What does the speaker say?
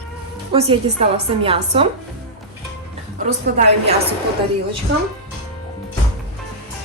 Ось я дістала все м'ясо. Розкладаю м'ясо по тарілочкам.